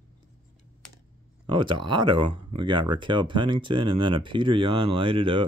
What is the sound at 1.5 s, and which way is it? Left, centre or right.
Speech, centre.